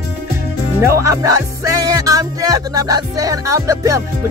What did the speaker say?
No, I'm not saying I'm death, and I'm not saying I'm the pimp, but